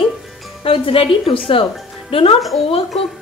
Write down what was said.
Now it's ready to serve. Do not overcook.